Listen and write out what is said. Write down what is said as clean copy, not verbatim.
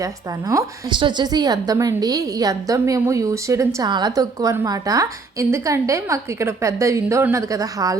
చేస్తాను. నెక్స్ట్ వచ్చేసి ఈ అద్దం అండి. ఈ అద్దం మేము యూజ్ చేయడం చాలా తక్కువ అనమాట. ఎందుకంటే మాకు ఇక్కడ పెద్ద విండో ఉన్నది కదా హాల్.